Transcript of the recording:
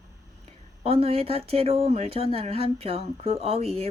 언어의 다채로움을 전하는 한편 그 어휘의